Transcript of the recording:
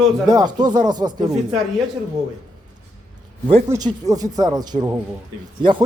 Да, хто зараз вас керує? Офіцер є черговий? Викличіть офіцера чергового. Я хочу.